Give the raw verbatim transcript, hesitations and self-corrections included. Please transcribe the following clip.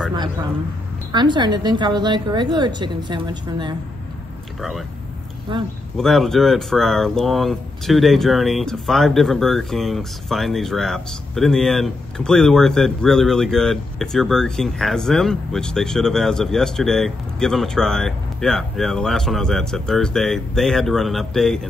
My problem. I'm starting to think I would like a regular chicken sandwich from there. Probably. Wow. Well, that'll do it for our long two-day journey to five different Burger Kings, find these wraps. But in the end, completely worth it. Really, really good. If your Burger King has them, which they should have as of yesterday, give them a try. Yeah, yeah, the last one I was at said Thursday. They had to run an update and